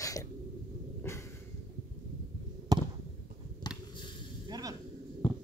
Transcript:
1-1.